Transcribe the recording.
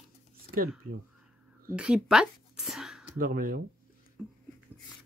Scalpion. Grippat. L'Arméon.